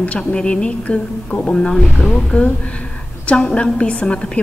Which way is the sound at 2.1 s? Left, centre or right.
Centre.